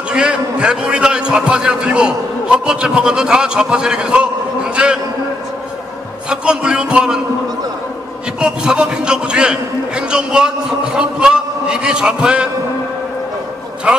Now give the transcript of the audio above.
중에 대부분이 다 좌파 세력들이고 헌법재판관도 다 좌파 세력에서 현재 삼권 분립을 포함한 입법, 사법, 행정부 중에 행정부와 사법부가 이미 좌파에